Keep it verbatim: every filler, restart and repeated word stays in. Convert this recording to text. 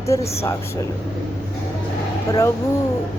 ఇద్దరు సాక్షులు. ప్రభు.